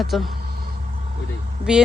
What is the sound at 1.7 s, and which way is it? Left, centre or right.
Speech, centre.